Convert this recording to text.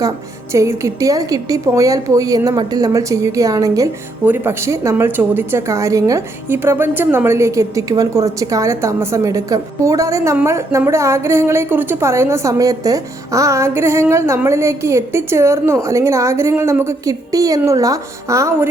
കിട്ടിയാൽ കിട്ടി, പോയാൽ പോയി എന്ന മട്ടിൽ നമ്മൾ ചെയ്യുകയാണെങ്കിൽ ഒരു പക്ഷേ നമ്മൾ ചോദിച്ച കാര്യങ്ങൾ ഈ പ്രപഞ്ചം നമ്മളിലേക്ക് എത്തിക്കുവാൻ കുറച്ച് കാലതാമസമെടുക്കും. കൂടാതെ നമ്മൾ നമ്മുടെ ആഗ്രഹങ്ങളെക്കുറിച്ച് പറയുന്ന സമയത്ത് ആ ആഗ്രഹങ്ങൾ നമ്മളിലേക്ക് എത്തിച്ചേർന്നു അല്ലെങ്കിൽ ആഗ്രഹങ്ങൾ നമുക്ക് കിട്ടി എന്നുള്ള ആ ഒരു